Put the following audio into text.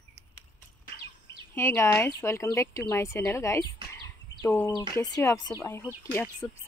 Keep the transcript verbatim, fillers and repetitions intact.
Hey guys, welcome back to my channel guys. तो कैसे हो आप सब? I hope कि आप सब।